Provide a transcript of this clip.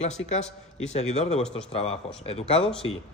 Clásicas y seguidor de vuestros trabajos. Educado, sí.